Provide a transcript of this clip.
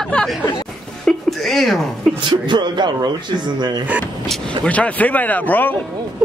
Damn. Bro, I got roaches in there. What are you trying to say by that, bro?